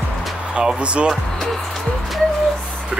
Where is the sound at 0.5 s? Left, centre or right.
Right.